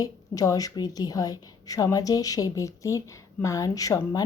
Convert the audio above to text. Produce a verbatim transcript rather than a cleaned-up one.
যশ বৃদ্ধি হয়, সমাজে সেই ব্যক্তির মান সম্মান।